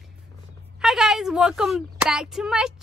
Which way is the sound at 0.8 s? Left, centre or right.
Centre.